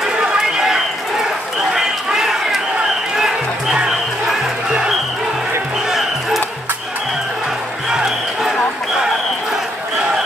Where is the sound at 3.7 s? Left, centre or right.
Centre.